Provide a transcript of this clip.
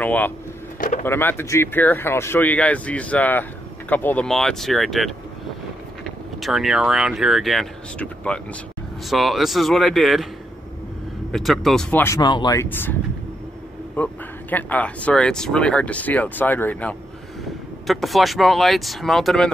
A while. But I'm at the Jeep here, and I'll show you guys these couple of the mods here I did. Turn you around here again. Stupid buttons. So this is what I did. I took those flush mount lights. Oh, can't, sorry, it's really hard to see outside right now. Took the flush mount lights, mounted them in the